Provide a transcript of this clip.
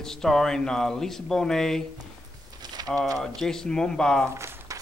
Starring Lisa Bonet, Jason Momoa,